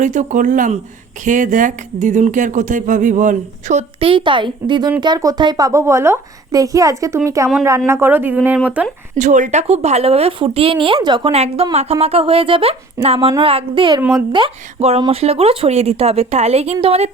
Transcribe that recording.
তো করলাম, খেয়ে দেখ, দিদুনকে আর কোথায় পাবি বল। সত্যিই তাই, দিদুনকে আর কোথায় পাবো বলো? দেখি আজকে তুমি কেমন রান্না করো দিদুনের মতন। ঝোলটা খুব ভালোভাবে ফুটিয়ে নিয়ে যখন একদম মাখা মাখা হয়ে যাবে, নামানোর আগ দিয়ে এর মধ্যে গরম মশলাগুলো ছড়িয়ে দিতে হবে, তাহলেই কিন্তু আমাদের।